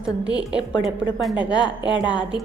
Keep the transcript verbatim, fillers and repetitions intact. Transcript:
ఎప్పుడెప్పుడు పండగ, ఏడాది.